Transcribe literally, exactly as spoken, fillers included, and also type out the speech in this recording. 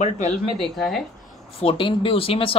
Twelve में देखा है, फोर्टीन भी उसी में।